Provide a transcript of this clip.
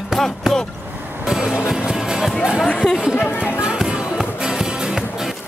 Jacob.